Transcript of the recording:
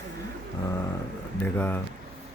내가.